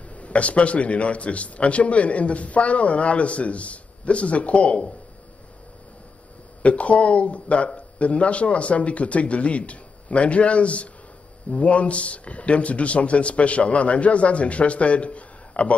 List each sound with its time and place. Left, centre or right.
0.1 s a man's voice: left
6.6 s a man's voice: left